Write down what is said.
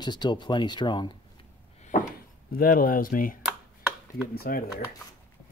Is still plenty strong. That allows me to get inside of there.